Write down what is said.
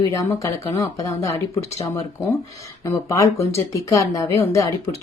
விடாமல் கலக்கணும். அப்போ தான் வந்து அடி பிடிச்சிடாம இருக்கும். நம்ம பால் கொஞ்சம் திக்காக இருந்தாவே வந்து அடி பிடிச்சி.